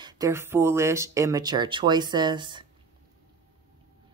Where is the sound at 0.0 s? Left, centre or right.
Centre.